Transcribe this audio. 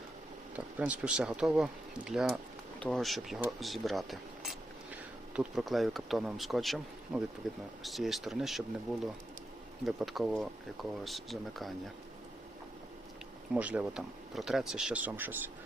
Так, в принципі, все готово для того, щоб його зібрати. Тут проклею каптоновим скотчем, ну, відповідно, з цієї сторони, щоб не було випадково якогось замикання. Можливо, там протреться з часом щось.